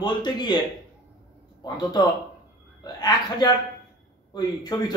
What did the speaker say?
বলতে গিয়ে অন্তত 1000 ওই ছবি।